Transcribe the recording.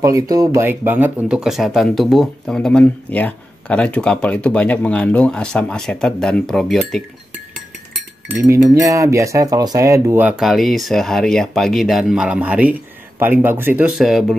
Apel itu baik banget untuk kesehatan tubuh teman-teman ya, karena cuka apel itu banyak mengandung asam asetat dan probiotik. Diminumnya biasa kalau saya 2 kali sehari ya, pagi dan malam hari. Paling bagus itu sebelum